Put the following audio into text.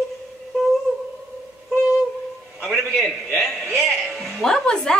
I'm going to begin, yeah? Yeah. What was that?